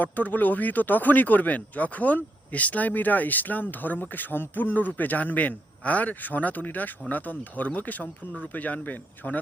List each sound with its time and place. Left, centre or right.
0.0 s speech: left